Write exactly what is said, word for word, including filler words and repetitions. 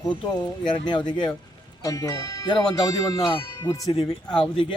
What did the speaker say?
ಕೂತು ಎರಡನೇ ಅವಧಿಗೆ ಒಂದು ಏನೋ ಒಂದು ಅವಧಿಯನ್ನು ಗುರುತಿಸಿದ್ದೀವಿ. ಆ ಅವಧಿಗೆ.